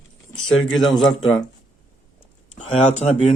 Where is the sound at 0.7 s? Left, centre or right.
Centre.